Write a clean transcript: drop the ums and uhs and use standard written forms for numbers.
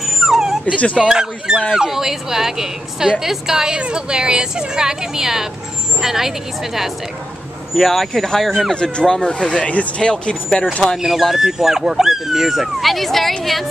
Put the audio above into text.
It's just always wagging. Always wagging. So this guy is hilarious. He's cracking me up, and I think he's fantastic. Yeah, I could hire him as a drummer because his tail keeps better time than a lot of people I've worked with in music. And he's very handsome.